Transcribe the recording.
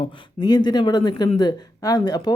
നീ എന്തിനാ ഇവിടെ നിൽക്കുന്നത്? അപ്പോൾ.